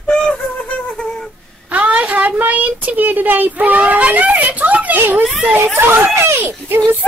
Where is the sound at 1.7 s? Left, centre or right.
Right.